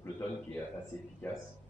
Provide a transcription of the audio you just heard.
Peloton qui est assez efficace.